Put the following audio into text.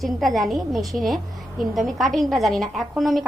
স্টিচিংটা জানি মেশিনে, কিন্তু আমি কাটিংটা জানি না। এখনও আমি।